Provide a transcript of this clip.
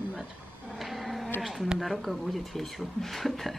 Вот. Так что на дорогах будет весело.